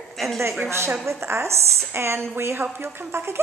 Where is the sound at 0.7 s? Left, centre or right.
Right.